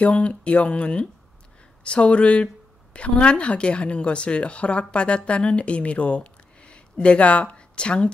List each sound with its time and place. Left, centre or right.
0.0 s speech: left